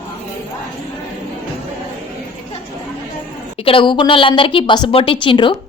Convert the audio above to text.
ఇక్కడ ఊకున్న వాళ్ళందరికీ పసుపు బొట్టు ఇచ్చిండ్రు.